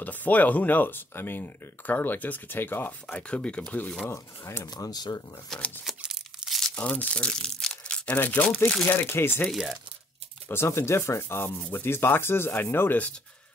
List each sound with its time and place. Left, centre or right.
0.0 s speech: left
3.1 s speech: centre
4.1 s speech: left
4.7 s speech: left
5.5 s speech: centre
5.9 s tearing: centre
6.7 s speech: left
9.5 s speech: centre
10.5 s speech: left